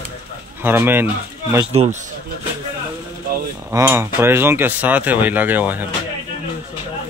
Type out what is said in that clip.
हरमैन मजदूल्स, हाँ प्राइज़ों के साथ है भाई, लगे हुआ है भाई।